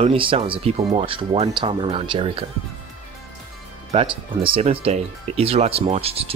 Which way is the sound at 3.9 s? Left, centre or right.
Centre.